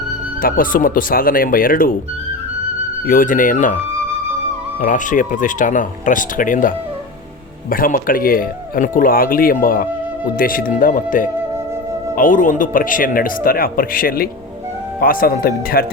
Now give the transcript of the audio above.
ತಪಸ್ಸು ಮತ್ತು ಸಾಧನ ಎಂಬ ಎರಡು ಯೋಜನೆಯನ್ನು ರಾಷ್ಟ್ರೀಯ ಪ್ರತಿಷ್ಠಾನ ಟ್ರಸ್ಟ್ ಕಡೆಯಿಂದ ಬಡ ಮಕ್ಕಳಿಗೆ ಅನುಕೂಲ ಆಗಲಿ ಎಂಬ ಉದ್ದೇಶದಿಂದ ಮತ್ತು ಅವರು ಒಂದು ಪರೀಕ್ಷೆಯನ್ನು ನಡೆಸ್ತಾರೆ. ಆ ಪರೀಕ್ಷೆಯಲ್ಲಿ ಪಾಸಾದಂಥ ವಿದ್ಯಾರ್ಥಿ.